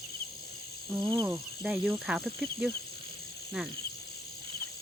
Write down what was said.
โอ้ ได้อยู่ ขาวพริบๆ อยู่ นั่น